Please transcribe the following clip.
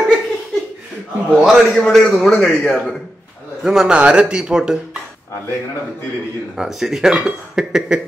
ബോറടിക്കുമ്പോഴേ ഊണും കഴിക്കാറ്. ഇത് പറഞ്ഞ അര ടീ പോട്ട്. അല്ല, എങ്ങനെയാണ് ഭിത്തിയിലിരിക്കുന്നത്? ആ ശരിയാണ്.